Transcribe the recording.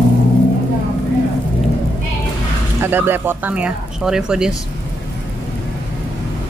Agak belepotan ya, sorry for this.